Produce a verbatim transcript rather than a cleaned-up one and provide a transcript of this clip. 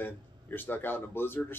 You're stuck out in a blizzard or